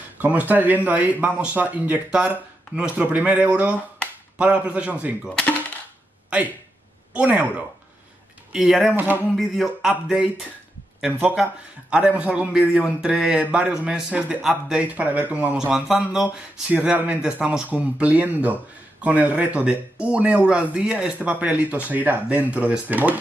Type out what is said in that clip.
Como estáis viendo ahí, vamos a inyectar nuestro primer euro para la PlayStation 5. ¡Ahí! ¡Un euro! Y haremos algún vídeo update, enfoca, haremos algún vídeo entre varios meses de update para ver cómo vamos avanzando, si realmente estamos cumpliendo con el reto de un euro al día. Este papelito se irá dentro de este bote.